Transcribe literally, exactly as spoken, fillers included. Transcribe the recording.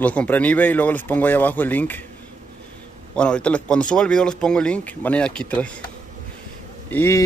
Los compré en eBay y luego les pongo ahí abajo el link. Bueno, ahorita les, cuando suba el video les pongo el link. Van a ir aquí atrás. Y